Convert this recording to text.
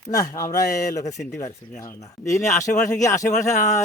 না, আমরা এ লোকে চিনতে পারছি না। এই আশেপাশে কি আশেপাশে?